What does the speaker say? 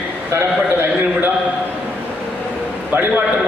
தரப்பட்டது 5 நிமிடம். வழிபாட்டு.